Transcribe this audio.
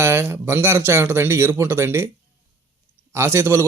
బంగారం ఛాయ ఉంటుందండి, ఎరుపు ఉంటుందండి. ఆ సీతబల్లి.